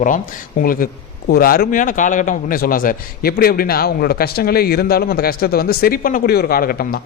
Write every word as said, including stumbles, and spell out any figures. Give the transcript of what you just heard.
போகிறோம். உங்களுக்கு ஒரு அருமையான காலகட்டம் அப்படின்னு சொல்லலாம் சார். எப்படி அப்படின்னா, உங்களோட கஷ்டங்களே இருந்தாலும் அந்த கஷ்டத்தை வந்து சரி பண்ணக்கூடிய ஒரு காலகட்டம் தான்.